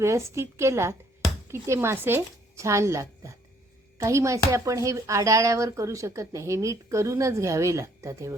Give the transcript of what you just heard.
व्यवस्थित केलात की ते मासे छान लागतात. काही मासे आपण हे आडाळ्यावर करू शकत नाही, हे नीट करूनच घ्यावे लागतात. हे.